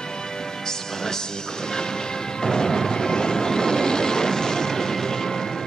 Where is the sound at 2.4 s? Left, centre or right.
Left.